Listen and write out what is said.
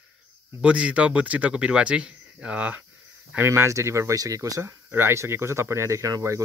बोधिचित्तको बिरुवा चाहिँ हामी माझ डेलिभर भइसकेको छ र आइसकेको छ। तपाईँले यहाँ देखिरहनु भएको।